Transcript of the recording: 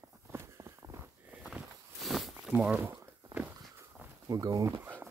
Tomorrow we're going.